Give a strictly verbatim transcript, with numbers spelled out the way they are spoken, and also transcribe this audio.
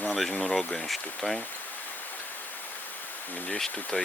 Znaleźć nurogęś tutaj. Gdzieś tutaj.